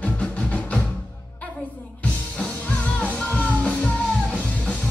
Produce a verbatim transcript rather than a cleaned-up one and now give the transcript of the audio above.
Everything.